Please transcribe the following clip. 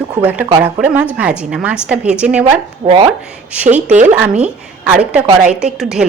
খুব একটা কড়া করে মাছ ভাজি না। মাছটা ভেজে নেওয়ার পর সেই তেল আমি আরেকটা কড়াইতে একটু ঢেলে।